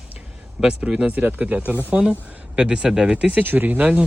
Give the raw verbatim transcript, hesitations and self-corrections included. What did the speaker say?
Безпровідна зарядка для телефону, п'ятдесят дев'ять тисяч оригінального.